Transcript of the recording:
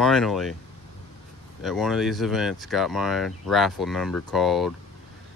Finally, at one of these events, got my raffle number called.